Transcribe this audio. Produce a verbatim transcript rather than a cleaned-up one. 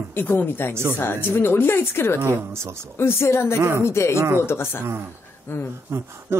行こうみたいにさ、そうだね。自分に折り合いつけるわけよ。うん、そうそう。運勢欄だけを見て行こうとかさ。うん。うん。うん。でも